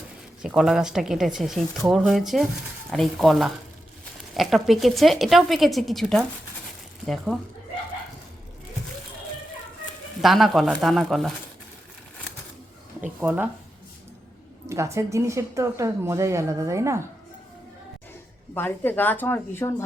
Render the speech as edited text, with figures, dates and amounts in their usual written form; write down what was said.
সে কলা গাছটা কেটেছে, সেই থোর হয়েছে। আর এই কলা একটা পেকেছে, এটাও পেকেছে কিছুটা, দেখো দানা কলা, দানা কলা। এই কলা গাছের জিনিসের তো একটা মজাই আলাদা, তাই না? বাড়িতে গাছ আমার ভীষণ।